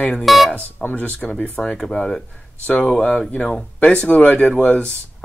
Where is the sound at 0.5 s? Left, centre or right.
Left.